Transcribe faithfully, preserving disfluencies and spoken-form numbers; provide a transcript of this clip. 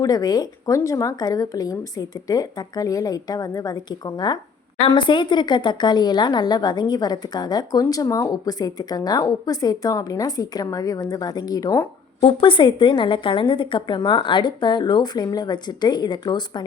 கூடவே கொஞ்சமாக கருவேப்பிலையும் சேர்த்துட்டு தக்காளியை லைட்டாக வந்து வதக்கிக்கோங்க. நம்ம சேர்த்துருக்க தக்காளியெல்லாம் நல்லா வதங்கி வரத்துக்காக கொஞ்சமாக உப்பு சேர்த்துக்கோங்க. உப்பு சேர்த்தோம் அப்படின்னா சீக்கிரமாகவே வந்து வதங்கிடும். உப்பு சேர்த்து நல்லா கலந்ததுக்கப்புறமா அடுப்பை லோ ஃப்ளேமில் வச்சுட்டு இதை க்ளோஸ் பண்ணி.